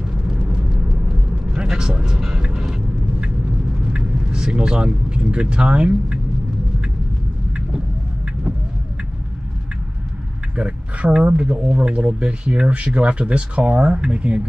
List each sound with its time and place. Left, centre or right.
1.5 s speech: centre
2.4 s vehicle: centre
3.8 s speech: right
10.5 s speech: right